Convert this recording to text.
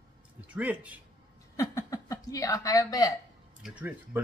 It's rich. Yeah, I bet. It's rich, but